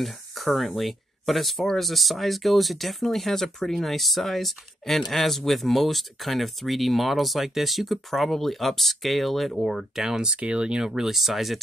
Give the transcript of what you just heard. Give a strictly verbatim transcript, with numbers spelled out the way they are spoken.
Currently. But as far as the size goes, it definitely has a pretty nice size. And as with most kind of three D models like this, you could probably upscale it or downscale it, you know, really size it.